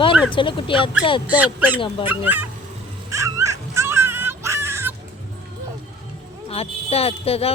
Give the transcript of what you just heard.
பாருங்க செல்லக்குட்டி அத்தை அத்தை அத்தைங்க பாருங்க. அத்தை அத்தை தான்.